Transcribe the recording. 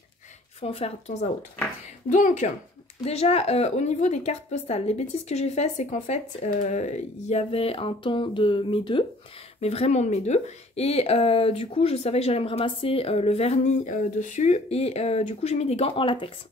Il faut en faire de temps à autre. Donc, déjà, au niveau des cartes postales, les bêtises que j'ai fait, c'est qu'en fait, il y avait un temps de mes deux, mais vraiment de mes deux. Et du coup, je savais que j'allais me ramasser le vernis dessus. Et du coup, j'ai mis des gants en latex.